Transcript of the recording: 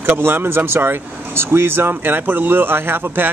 Couple lemons, I'm sorry. Squeeze them, and I put a half a pack.